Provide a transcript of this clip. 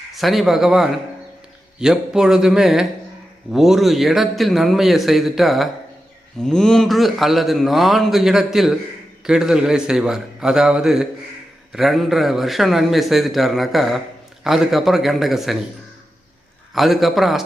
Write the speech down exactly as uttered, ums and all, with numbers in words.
சனி பகவான் எப்பொழுதுமே ஒரு இடத்தில் நன்மையை செய்துட்டா மூன்று அல்லது நான்கு இடத்தில் கெடுதல்களை செய்வார். அதாவது ரெண்டரை வருஷம் நன்மை செய்துட்டாருனாக்கா அதுக்கப்புறம் கண்டக சனி, அதுக்கப்புறம்.